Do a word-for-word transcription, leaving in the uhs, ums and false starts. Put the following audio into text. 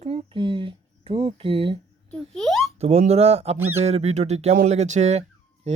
টুকি টুকি। টুকি। তো বন্ধুরা, আপনাদের ভিডিওটি কেমন লেগেছে?